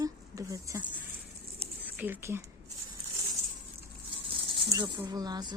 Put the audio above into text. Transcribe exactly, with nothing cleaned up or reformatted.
Дивіться, скільки вже повилазило.